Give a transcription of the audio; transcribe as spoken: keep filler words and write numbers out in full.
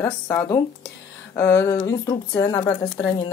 Рассаду. Инструкция на обратной стороне.